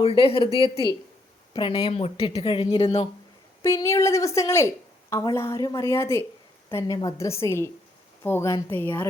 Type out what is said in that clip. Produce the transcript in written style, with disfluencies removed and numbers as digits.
അവളുടെ ഹൃദയത്തിൽ പ്രണയം മൊട്ടിട്ട് കഴിഞ്ഞിരുന്നു. പിന്നെയുള്ള ദിവസങ്ങളിൽ അവൾ ആരും അറിയാതെ തന്നെ മദ്രസയിൽ പോകാൻ തയ്യാറെടുത്തു.